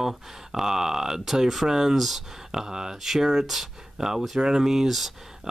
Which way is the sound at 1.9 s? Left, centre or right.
Centre.